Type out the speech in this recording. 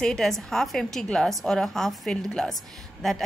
Say it as half empty glass or a half filled glass. That